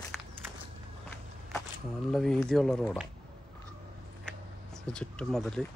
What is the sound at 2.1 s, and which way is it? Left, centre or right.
Speech, centre.